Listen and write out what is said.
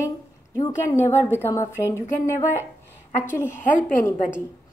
You can never become a friend. You can never actually help anybody.